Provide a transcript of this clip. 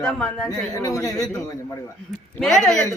என்ன கொஞ்சம் ஏத்துங்க, கொஞ்சம் மடிவா. மேல.